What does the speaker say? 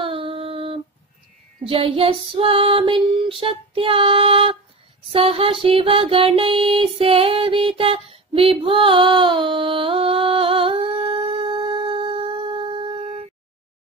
जय स्वामिन् शक्त्या सह शिवगणैः सेवित विभो।